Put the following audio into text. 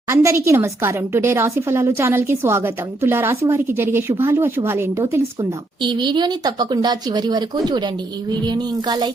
అందరికీ నమస్కారం. టుడే రాశి ఫలాలు ఛానల్ కి స్వాగతం. తులా రాశి వారికి జరిగే శుభాలు అశుభాలు ఏంటో తెలుసుకుందాం. ఈ వీడియోని తప్పకుండా చివరి వరకు చూడండి. ఈ వీడియోని ఇంకా లైక్